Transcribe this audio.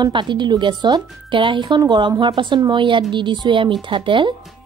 পাতি দিলোঁ গেছত। কেৰাহীখন গৰম হোৱাৰ পাছত মই ইয়াত দি দিছোঁ এয়া মিঠাতেল।